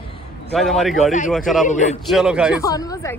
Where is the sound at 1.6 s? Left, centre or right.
Left.